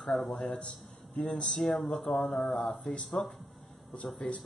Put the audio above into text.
Incredible hits. If you didn't see them, look on our Facebook. What's our Facebook?